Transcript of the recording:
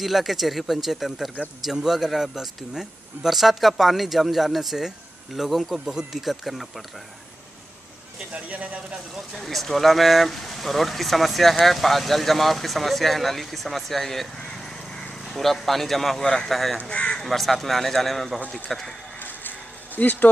जिला के चेरही पंचायत अंतर्गत जम्बुआगरा बस्ती में बरसात का पानी जम जाने से लोगों को बहुत दिक्कत करना पड़ रहा है। इस टोला में रोड की समस्या है, जल जमाव की समस्या है, नाली की समस्या है। ये पूरा पानी जमा हुआ रहता है यहाँ, बरसात में आने जाने में बहुत दिक्कत है। इस।